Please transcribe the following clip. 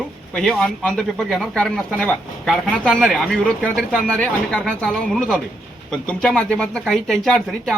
पण हे on on the paper घेणार, कारण नसताना बा कारखाना चालणार आहे. आम्ही विरोध केला तरी चालणार आहे. आम्ही कारखाना चालवा म्हणून चालू आहे, पण तुमच्या माध्यमातून काही त्यांच्या अडचणी त्या.